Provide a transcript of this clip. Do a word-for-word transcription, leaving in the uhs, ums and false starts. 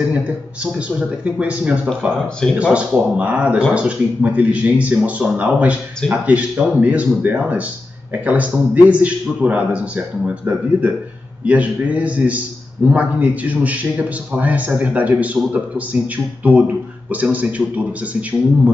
Até, são pessoas até que têm conhecimento da fala, pessoas Sim, claro. claro. Formadas, Pessoas que têm uma inteligência emocional, mas Sim. a questão mesmo delas é que elas estão desestruturadas em um certo momento da vida e às vezes um magnetismo chega e a pessoa fala, ah, essa é a verdade absoluta porque eu senti o todo. Você não sentiu o todo, você sentiu uma.